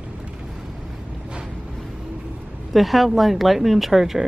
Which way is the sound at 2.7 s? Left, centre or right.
Centre.